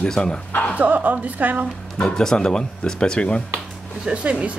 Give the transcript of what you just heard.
This one ah? It's all of this kind lor. No, just on the one, the specific one. It's the same. It's